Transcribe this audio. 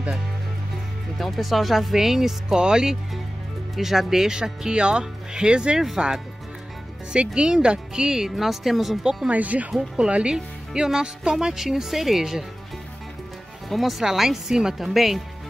Então o pessoal já vem, escolhe e já deixa aqui, ó, reservado. Seguindo aqui, nós temos um pouco mais de rúcula ali e o nosso tomatinho cereja. Vou mostrar lá em cima também.